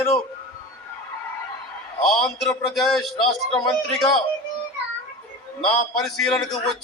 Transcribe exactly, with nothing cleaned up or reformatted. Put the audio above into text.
నేను ఆంధ్రప్రదేశ్ రాష్ట్ర మంత్రిగా నా పరిశీలనకు వచ్చి.